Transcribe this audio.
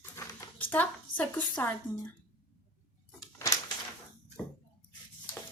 Kitap Sakus Sardunya.